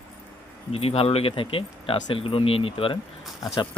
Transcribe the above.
যদি ভালো লেগে থাকে টার্সেলগুলো নিয়ে নিতে পারেন। আচ্ছা।